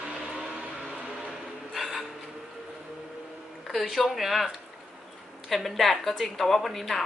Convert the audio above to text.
คือช่วงเนี้ย เห็นมันแดดก็จริงแต่ว่าวันนี้หนาว